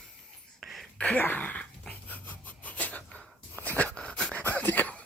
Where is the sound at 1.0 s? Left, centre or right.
Left.